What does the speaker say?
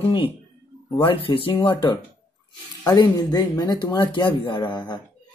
Me while fetching water. अरे निर्दयी, मैंने तुम्हारा क्या बिगाड़ा है?